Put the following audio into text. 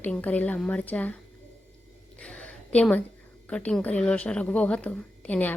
Cutting કરેલા મરચાં તેમજ કટિંગ કરેલો સરગવો હતો તેને.